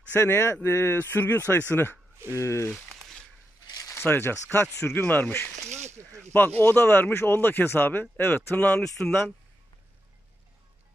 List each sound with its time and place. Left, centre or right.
0.2 s speech: left
2.7 s a sound: centre
3.8 s speech: left
5.9 s speech: right
6.3 s speech: left
8.8 s speech: centre